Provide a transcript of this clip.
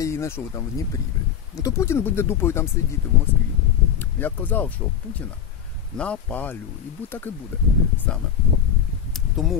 Її знайшов там в Дніпрі, блядь. Ну, то Путін буде дупою там сидіти в Москві. Я казав, що Путіна напалю. І так і буде саме. Тому.